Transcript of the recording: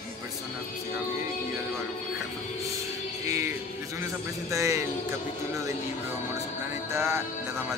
Mi persona José Gabriel y Álvaro Fajardo. Les vamos a presentar el capítulo del libro Amoroso Planeta, La Dama.